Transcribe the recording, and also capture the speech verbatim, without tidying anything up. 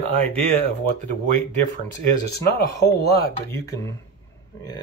Idea of what the weight difference is. It's not a whole lot, but you can,